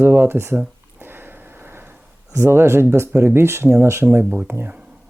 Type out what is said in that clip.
Розвиватися, залежить без перебільшення наше майбутнє.